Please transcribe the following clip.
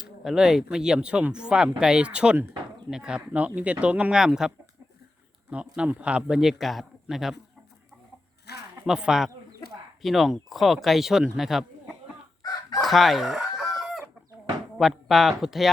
ก็เลยมาเยี่ยมชมฟาร์มไก่ชนนะครับเนาะมีแต่ตัวงามๆครับ เนาะนำภาพบรรยากาศนะครับ มาฝาก พี่น้องข้อไก่ชนนะครับ ค่าย วัดป่าพุทธยา